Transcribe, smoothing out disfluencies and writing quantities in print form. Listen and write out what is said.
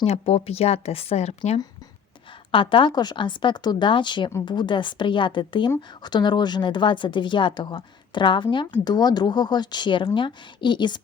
По 5 серпня. А також аспект удачі буде сприяти тим, хто народжений 29 травня до 2 червня і із